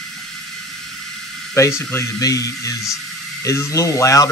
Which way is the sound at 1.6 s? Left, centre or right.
Left.